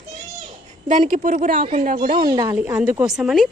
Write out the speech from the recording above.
దానికి పురుగు రాకుండా కూడా ఉండాలి. అందుకోసమని.